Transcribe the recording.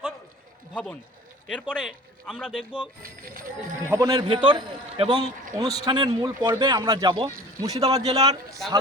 ভবন। এরপরে আমরা দেখব ভবনের ভেতর এবং অনুষ্ঠানের মূল পর্বে আমরা যাব। মুর্শিদাবাদ জেলার।